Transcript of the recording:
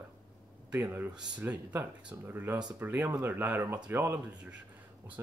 Det är när du slöjdar liksom, när du löser problemen, när du lär dig materialen. Och sen